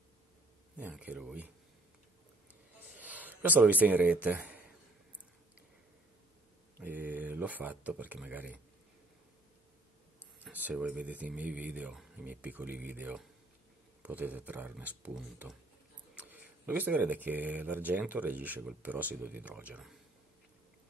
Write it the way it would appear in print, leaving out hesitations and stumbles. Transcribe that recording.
E anche lui. Questo l'ho visto in rete e l'ho fatto perché magari se voi vedete i miei video, i miei piccoli video, potete trarne spunto. L'ho visto in rete che l'argento reagisce col perossido di idrogeno.